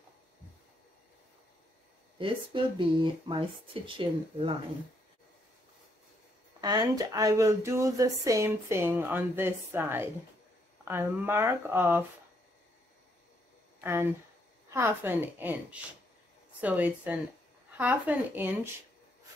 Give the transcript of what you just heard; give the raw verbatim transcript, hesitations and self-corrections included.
This will be my stitching line. And I will do the same thing on this side. I'll mark off an half an inch. So it's an half an inch.